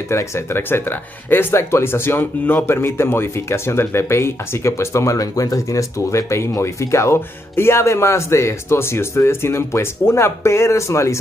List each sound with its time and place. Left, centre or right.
0.1 s speech: left